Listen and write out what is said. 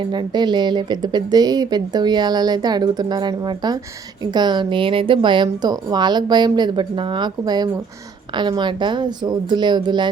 ఏంటంటే లేలే పెద్ద పెద్ద పెద్ద ఉయ్యాలలు అయితే అడుగుతున్నారనమాట. ఇంకా నేనైతే భయంతో, వాళ్ళకి భయం లేదు బట్ నాకు భయము అనమాట. సో వద్దులే వద్దులే.